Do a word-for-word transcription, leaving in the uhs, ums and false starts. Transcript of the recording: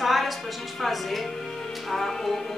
Para a gente fazer a, o,